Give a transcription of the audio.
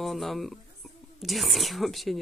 Нам детский вообще не.